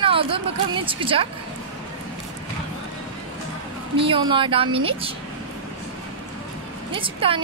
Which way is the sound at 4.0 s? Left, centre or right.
Centre.